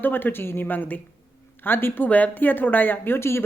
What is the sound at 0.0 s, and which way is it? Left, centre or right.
Speech, left.